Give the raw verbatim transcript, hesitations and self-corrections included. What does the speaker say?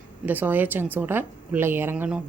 இந்த சோயா சங்க்ஸோட உள்ளே இறங்கணும்.